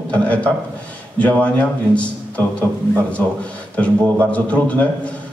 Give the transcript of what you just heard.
Ten etap działania, więc to bardzo, też było bardzo trudne.